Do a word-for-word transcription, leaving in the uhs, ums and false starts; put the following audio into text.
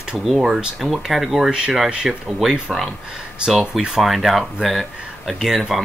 Towards and what categories should I shift away from? So if we find out that, again, if I'm